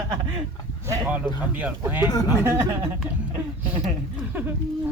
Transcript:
พอรถเขาเบี้ยวพอแห้งเนาะ